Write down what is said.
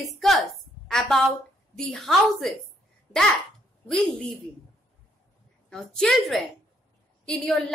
Discuss about the houses that we live in. Now children, in your